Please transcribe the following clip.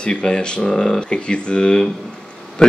Конечно, какие-то.